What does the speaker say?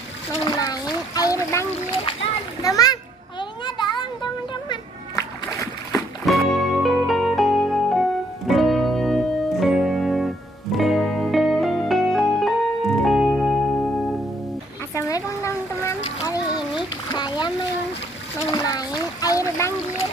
Main-main air banjir. Teman, airnya dalam, teman-teman. Assalamualaikum teman-teman. Hari ini saya main-main air banjir.